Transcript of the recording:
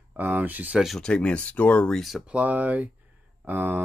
She said she'll take me to store resupply.